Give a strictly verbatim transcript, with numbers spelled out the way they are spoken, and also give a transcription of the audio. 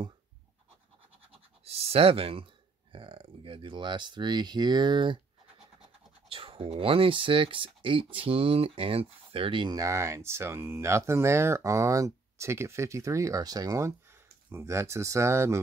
seven. Uh, we gotta do the last three here. twenty-six, eighteen, and thirty-nine. So nothing there on ticket fifty-three, our second one. Move that to the side. Move.